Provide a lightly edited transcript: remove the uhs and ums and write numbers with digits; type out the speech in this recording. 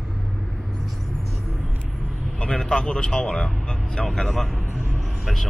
旁边的大货都超我了呀，啊，嫌我开的慢，奔驰。